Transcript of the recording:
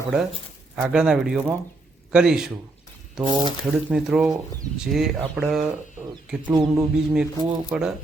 આપણે આગળના વિડીયોમાં કરીશું. તો ખેડૂત મિત્રો, જે આપણે કેટલું ઊંડું બીજ મેકવું પડે.